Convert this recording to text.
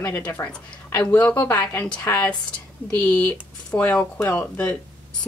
Made a difference. I will go back and test the foil quilt, the